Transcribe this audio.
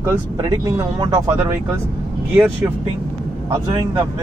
Vehicles, predicting the movement of other vehicles, gear shifting, observing the